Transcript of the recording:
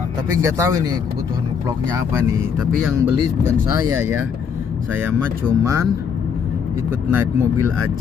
Tapi nggak tahu ini kebutuhan vlognya apa nih. Tapi yang beli bukan saya ya. Saya mah cuman ikut naik mobil aja.